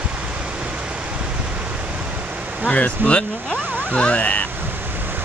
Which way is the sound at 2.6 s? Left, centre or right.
Left.